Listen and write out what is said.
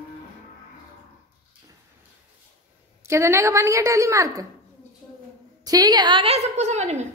कितने का बन गया टैली मार्क? ठीक है, आ गए सबको समझ में।